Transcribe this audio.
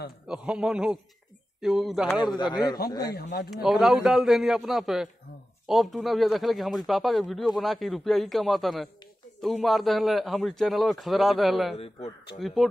हमन हो एगो उदाहरण देतनी। हम कहीं हमार टूना। और राउ डाल देनी अपना पे। अब टूना भैया देखले कि हमारी पापा के वीडियो बना के रुपया ई कमाता न, तो उ मार देहले, हमारी चैनल में खदरा देहले। रिपोर्ट। रिपोर्ट।